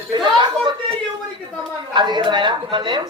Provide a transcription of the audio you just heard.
కాకుంటే ఎవరికి సమానం? అది కదా నాయనా, నన్నేం.